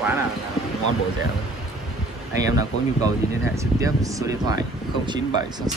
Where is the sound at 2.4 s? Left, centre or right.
Centre.